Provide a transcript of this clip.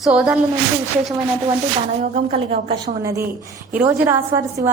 సోదరుల నుంచి విశేషమైనటువంటి ధనయోగం కలిగే అవకాశం ఉన్నది. ఈరోజు రాశివారు శివ.